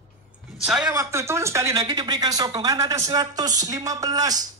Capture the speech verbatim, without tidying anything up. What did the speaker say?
Saya waktu itu sekali lagi diberikan sokongan ada seratus lima belas.